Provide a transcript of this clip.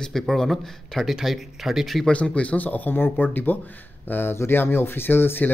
Paper ওৱানত 33% questions অসমৰ ওপৰত দিব। যদি আমি অফিচিয়েল।